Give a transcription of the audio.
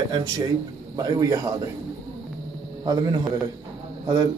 M shape بعي ويا هذا. هذا منو هذا؟ هذا.